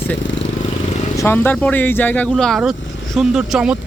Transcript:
সন্ধ্যার পরে এই জায়গাগুলো আরও সুন্দর চমৎকার।